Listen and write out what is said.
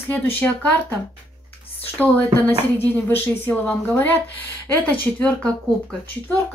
Следующая карта, что это на середине высшие силы вам говорят, это четверка кубков. Четверка